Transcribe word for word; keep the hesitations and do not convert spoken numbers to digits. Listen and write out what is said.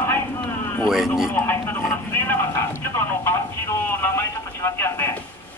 応援に。ちょっとあの番地の名前ちょっと違ってやんで。